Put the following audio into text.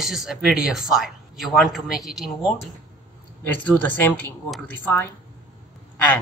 This is a PDF file. You want to make it in Word? Let's do the same thing. Go to the file and